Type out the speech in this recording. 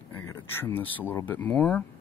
I gotta trim this a little bit more.